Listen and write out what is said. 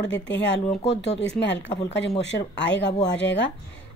देते हैं आलूओं को, तो इसमें हल्का फुल्का जो मॉइस्चर आएगा वो आ जाएगा।